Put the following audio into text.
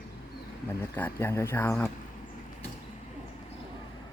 บรรยากาศยามเช้าๆครับ